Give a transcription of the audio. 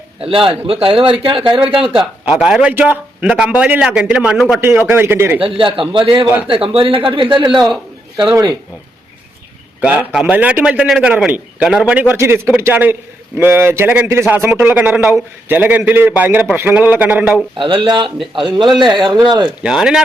അല്ല, നമ്മൾ കയറ് വലിക്കാൻ നിൽക്കാം. ആ കയറ് വലിച്ചോ. എന്താ കമ്പവലില്ല, കിണറ്റിലെ മണ്ണും കൊട്ടയും ഒക്കെ വലിക്കേണ്ടി വരും. അതല്ല, കമ്പലിയെ പോലത്തെ കമ്പലിനെക്കാട്ടും വലുതല്ലല്ലോ കിണർ പണി. കമ്പലിനാട്ടി മതി തന്നെയാണ് കിണർ പണി. കിണർ പണി കുറച്ച് റിസ്ക് പിടിച്ചാണ്. ചില കിണറ്റിൽ ശ്വാസം മുട്ടുള്ള കിണറുണ്ടാവും, ചില കിണറ്റിൽ ഭയങ്കര പ്രശ്നങ്ങളുള്ള കിണറുണ്ടാവും. അതല്ല, അത് നിങ്ങളല്ലേ ഇറങ്ങുന്ന ആള്. ഞാനെന്നെ.